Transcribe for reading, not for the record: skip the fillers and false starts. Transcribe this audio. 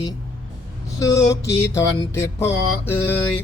สุขีถอนเถิดพ่อเอ่ย